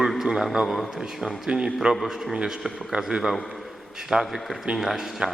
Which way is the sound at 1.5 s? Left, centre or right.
Centre.